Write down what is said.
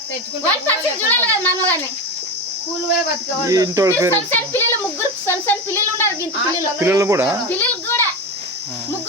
వాళ్ళ పరిస్థితి చూడాలి కదా మనం కానీ. ఈ ఇంటి వాళ్ళ పేరు? సన్న సన్న పిల్లలు, ముగ్గురు సన్న సన్న పిల్లలు ఉన్నారు. గింత పిల్లలు. పిల్లలు కూడా? పిల్లలు కూడా ముగ్గురు.